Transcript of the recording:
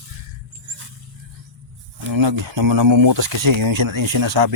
Ano namumutas kasi yung sinasabi.